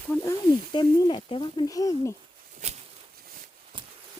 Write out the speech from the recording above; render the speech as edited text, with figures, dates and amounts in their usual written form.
คนเอ้ยนี่เต็มนี่แหละ แต่ว่ามันแห้งนี่